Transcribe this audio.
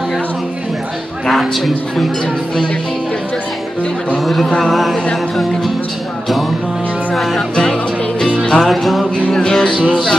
Not too quick to think, but if I haven't done the right thing, I love you just the